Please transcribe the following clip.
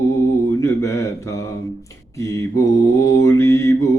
ব্যথা কি বলিব।